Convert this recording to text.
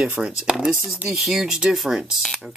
Difference, and this is the huge difference.